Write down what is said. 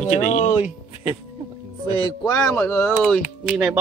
Chưa để ý. Ơi. Phê quá mọi người ơi. Nhìn này.